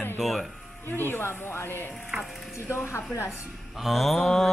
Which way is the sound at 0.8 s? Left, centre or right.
Left.